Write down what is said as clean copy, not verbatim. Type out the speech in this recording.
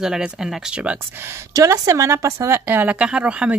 Dólares en extra bucks. Yo la semana pasada la caja roja me